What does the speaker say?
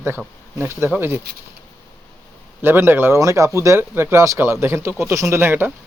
দেখাও, নেক্সট দেখাও। এই যে ল্যাভেন্ডার কালার, অনেক আপুদের ক্রাশ কালার। দেখেন তো কত সুন্দর লেহেঙ্গাটা।